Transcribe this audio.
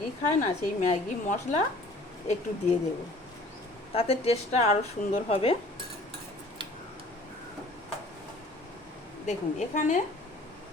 খায় না, সেই ম্যাগি মশলা একটু দিয়ে দেব, তাতে টেস্টটা আরও সুন্দর হবে। দেখুন এখানে।